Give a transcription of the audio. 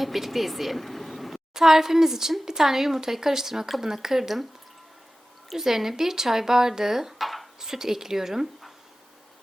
Hep birlikte izleyelim. Tarifimiz için bir tane yumurtayı karıştırma kabına kırdım. Üzerine bir çay bardağı süt ekliyorum.